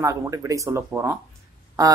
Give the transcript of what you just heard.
மட்டும் விடை சொல்ல போகிறோம்.